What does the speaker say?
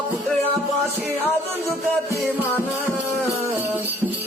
पुतळ्यापाशी अजून झुकती मान.